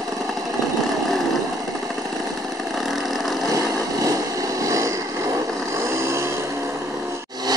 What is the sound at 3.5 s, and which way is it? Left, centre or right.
Vehicle, right.